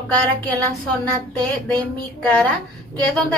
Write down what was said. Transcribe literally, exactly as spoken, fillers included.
Aquí en la zona T de mi cara, que es donde